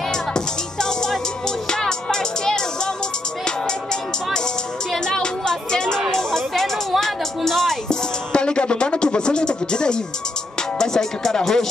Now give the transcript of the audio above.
Então pode puxar, parceiro, vamos ver se tem voz. Porque na rua cê não honra, cê não anda com nós. Tá ligado, mano, que você já tá fudido aí. Vai sair com a cara roxa.